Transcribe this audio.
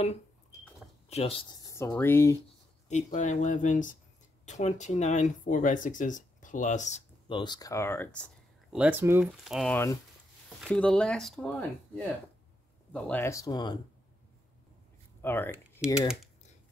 Just 3 8x11s, 29 4x6s plus those cards. Let's move on to the last one. Yeah, the last one. All right, here.